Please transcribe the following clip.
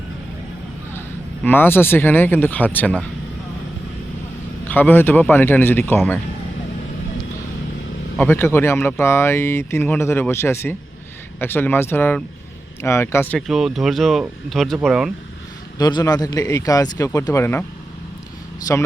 মাছ আছে এখানে, কিন্তু খাচ্ছে না। খাবে হয়তো বা পানি টানি যদি কমে। অপেক্ষা করি। আমরা প্রায় 3 ঘন্টা ধরে বসে আছি। অ্যাকচুয়ালি মাছ ধরার কাজটা একটু ধৈর্য পরায়ণ। ধৈর্য না থাকলে এই কাজ কেউ করতে পারে না। সো আমরা।